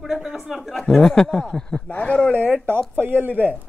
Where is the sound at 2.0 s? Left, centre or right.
Left.